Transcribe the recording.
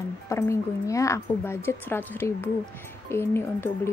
Per minggunya aku budget 100.000. Ini untuk beli.